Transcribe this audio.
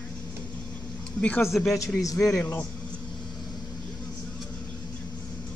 because the battery is very low.